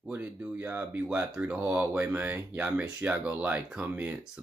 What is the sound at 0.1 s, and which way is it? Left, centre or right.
Speech, right.